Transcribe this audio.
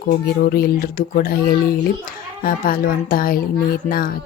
ಹೋಗಿರೋರು ಎಲ್ರದ್ದು ಕೂಡ ಹೇಳಿ ಹೇಳಿ ಪಾಲು ಅಂತ ಹೇಳಿ ನೀರನ್ನ.